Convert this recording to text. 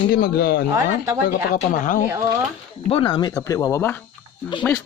Hindi mag, ano, pagkapamahaw. Baw, nami tapli, wawa ba? May